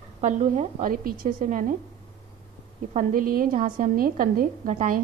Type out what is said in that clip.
पल्लू है और ये पीछे से मैंने ये फंदे लिए हैं जहाँ से हमने ये कंधे घटाए।